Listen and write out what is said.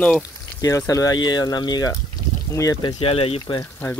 No, quiero saludar allí a una amiga muy especial allí, pues, al